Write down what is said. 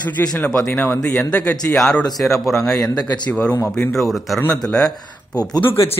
சுச்சுவேஷன்ல பாத்தீங்கன்னா வந்து எந்த கட்சி யாரோட சேர போறாங்க, எந்த கட்சி வரும் அப்படின்ற ஒரு தருணத்துல இப்போ புது கட்சி.